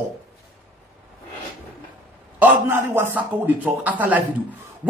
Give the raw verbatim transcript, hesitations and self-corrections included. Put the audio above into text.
Ordinary WhatsApp call they talk after live video.